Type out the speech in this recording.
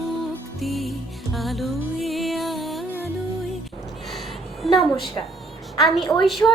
মুক্তি আলোয় আলোয়। নমস্কার, আমি ঐশ্বর্য।